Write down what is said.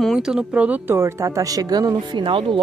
Muito no produtor, tá? Tá chegando no final do